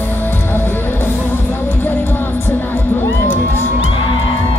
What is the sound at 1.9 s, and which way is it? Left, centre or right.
Music, left.